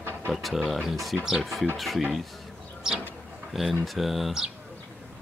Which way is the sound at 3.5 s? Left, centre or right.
Centre.